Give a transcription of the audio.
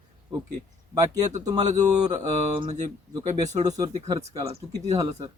Okay. बाकी आता तुम्हाला जो म्हणजे जो काही बेसल डोसवरती खर्च केला तो किती झाला सर?